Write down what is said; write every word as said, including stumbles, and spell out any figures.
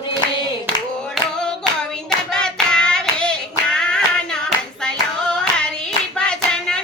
રે. ગુરુ ગોવિંદ બતાવે જ્ઞાન, હંસલો હરિ ભજન.